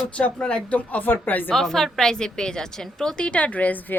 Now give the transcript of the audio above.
হচ্ছে আপনার একদম অফার প্রাইসে। অফার প্রাইসে পেয়ে যাচ্ছেন প্রতিটা ড্রেস।